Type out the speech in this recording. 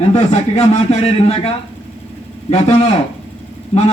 ఎంతో చక్కగా మాట్లాడారు ఇందాక. గతంలో మన